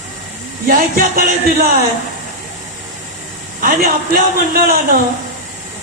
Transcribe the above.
याच्याकडे दिला आहे आणि आपल्या मंडळानं.